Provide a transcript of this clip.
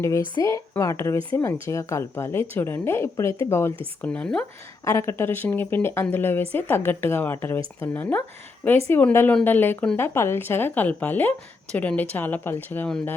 వేసి వాటర్ వేసి మంచిగా కలపాలి. చూడండి, ఇప్పుడైతే బౌల్ తీసుకున్నాను. అరకట్టరు శనగపిండి అందులో వేసి తగ్గట్టుగా వాటర్ వేస్తున్నాను. వేసి ఉండలు ఉండలు లేకుండా పల్చగా కలపాలి. చూడండి, చాలా పల్చగా ఉండాలి.